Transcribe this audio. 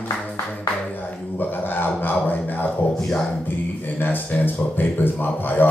I got an album out right now called PIMP, and that stands for Paper is My Priority.